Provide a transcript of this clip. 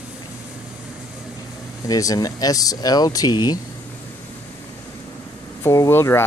It is an SLT four-wheel drive.